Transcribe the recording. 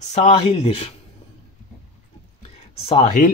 Sahildir. Sahil.